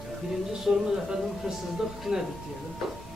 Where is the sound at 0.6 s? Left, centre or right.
Centre.